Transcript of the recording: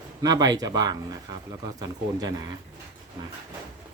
หน้าใบจะบางนะครับ แล้วก็สันโคนจะหนา นะ